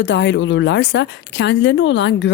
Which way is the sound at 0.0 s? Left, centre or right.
Left.